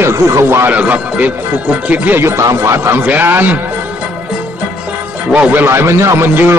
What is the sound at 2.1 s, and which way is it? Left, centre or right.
A man's voice, right.